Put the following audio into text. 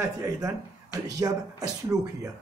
أيضا الاستجابة السلوكية.